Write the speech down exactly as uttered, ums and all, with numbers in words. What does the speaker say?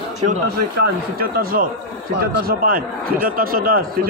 छिहत्तर सौ इक्यावन, छिहत्तर सौ, छिहत्तर सौ पाँच, छिहत्तर सौ दस।